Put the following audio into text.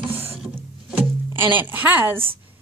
And it has